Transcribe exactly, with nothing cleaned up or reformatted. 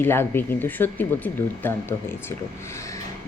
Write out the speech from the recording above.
লাগবে, কিন্তু সত্যি বলছি দুর্দান্ত হয়েছিল।